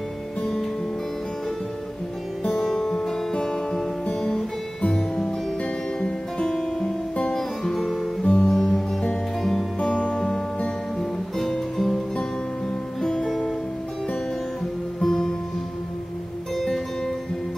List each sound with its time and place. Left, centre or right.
2.6 s music: centre
4.8 s music: left
6.4 s guitar: centre
8.2 s music: centre
8.5 s music: centre
9.8 s music: left
11.0 s music: centre
15.0 s music: centre
16.5 s music: centre